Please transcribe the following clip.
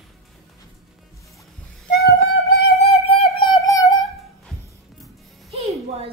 He was.